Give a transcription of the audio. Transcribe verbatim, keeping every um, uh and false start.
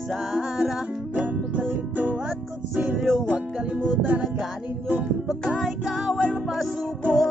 Sara, ito at kutsilyo, huwag kalimutan ang kanin nyo. Baka ikaw ay mapasubo.